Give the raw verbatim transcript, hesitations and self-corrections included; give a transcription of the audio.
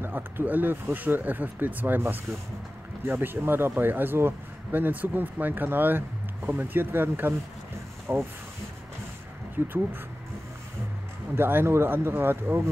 Eine aktuelle, frische F F P zwei Maske. Die habe ich immer dabei. Also wenn in Zukunft mein Kanal kommentiert werden kann auf YouTube und der eine oder andere hat irgend